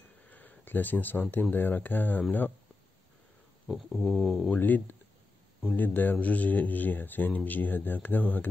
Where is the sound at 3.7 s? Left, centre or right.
Centre.